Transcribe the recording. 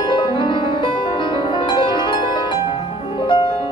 (no speech)